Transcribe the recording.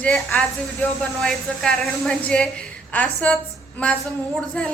म्हणजे आज व्हिडिओ बनवायचं कारण म्हणजे असंच माझं मूड झालं.